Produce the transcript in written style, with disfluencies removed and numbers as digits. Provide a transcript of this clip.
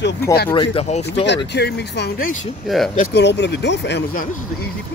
Incorporate the whole story. If we got the Carrie Meeks Foundation, that's going to open up the door for Amazon. This is the easy.